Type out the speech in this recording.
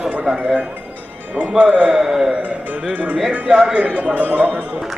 போட்டாங்க. ரொம்ப ஒரு நேர்த்தியாக எடுக்கப்பட்ட படம்.